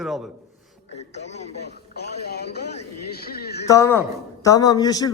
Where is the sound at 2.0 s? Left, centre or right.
Left.